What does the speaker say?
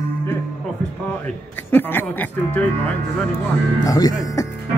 Yeah, office party. I can still do mine, there's only one. Oh, yeah.